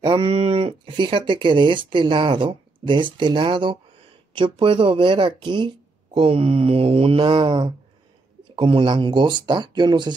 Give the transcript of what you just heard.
Fíjate que de este lado, yo puedo ver aquí como langosta. Yo no sé.